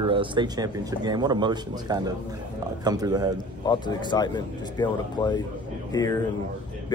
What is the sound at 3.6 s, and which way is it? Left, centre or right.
Speech, centre.